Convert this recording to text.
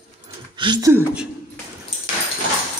Ждать.